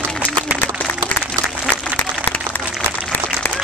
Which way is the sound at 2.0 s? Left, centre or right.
Left.